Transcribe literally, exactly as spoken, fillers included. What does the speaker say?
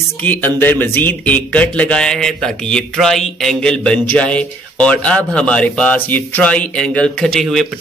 इसके अंदर मजीद एक कट लगाया है ताकि ये ट्राई एंगल बन जाए और अब हमारे पास ये ट्राई एंगल कटे हुए।